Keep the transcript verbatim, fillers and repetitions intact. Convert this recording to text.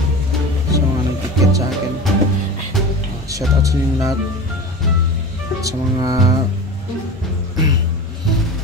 Sa mga nagtiket sa akin. Uh, shout out sa inyong lahat. At sa mga.